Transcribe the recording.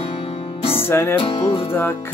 Sen hep burada.